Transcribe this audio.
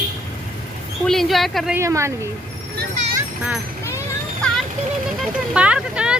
Full enjoy कर रही है मानवी। हाँ, पार्क कहाँ?